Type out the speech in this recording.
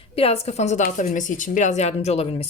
Biraz kafanızı dağıtabilmesi için, biraz yardımcı olabilmesi.